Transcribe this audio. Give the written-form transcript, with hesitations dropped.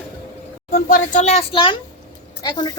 এখন পরে চলে আসলাম, এখন একটু।